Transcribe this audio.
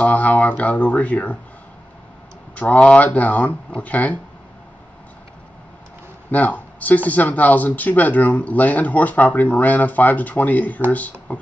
How I've got it over here. Draw it down, okay? Now, 67,000, two bedroom, land, horse property, Marana, 5 to 20 acres.